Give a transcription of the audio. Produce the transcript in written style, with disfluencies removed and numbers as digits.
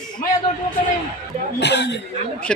Maya, doon po kami. Shout